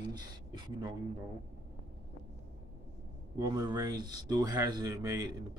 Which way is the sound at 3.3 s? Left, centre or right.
Centre.